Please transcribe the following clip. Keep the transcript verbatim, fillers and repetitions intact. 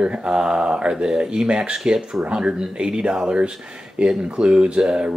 Uh, are the Emax kit for a hundred and eighty dollars. It includes a